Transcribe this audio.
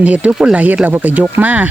เฮ็ดอยู่พุ่นล่ะเฮ็ดแล้วเพิ่นก็ยกมา